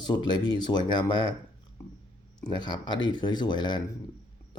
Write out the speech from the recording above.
สุดๆเลยพี่สวยงามมาก นะครับ อดีตเคยสวยแล้วกัน